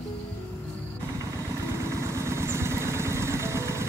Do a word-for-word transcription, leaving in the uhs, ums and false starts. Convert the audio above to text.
(no speech)